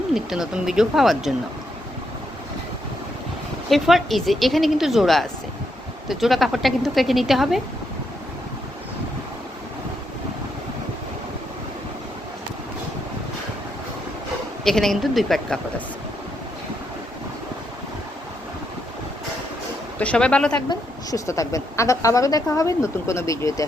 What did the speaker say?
নিত্য নতুন ভিডিও পাওয়ার জন্য। এরপর এই যে এখানে কিন্তু জোড়া আছে, তো জোড়া কাপড়টা কিন্তু কেটে নিতে হবে। এখানে কিন্তু দুই পাট কাপড় আছে। তো সবাই ভালো থাকবেন, সুস্থ থাকবেন। আবারও দেখা হবে নতুন কোনো ভিডিওতে।